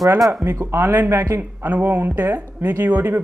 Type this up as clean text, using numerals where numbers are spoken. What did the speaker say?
ఒకవేళ మీకు online banking అనుభవం ఉంటే మీకు ఈ ఓటీపీ.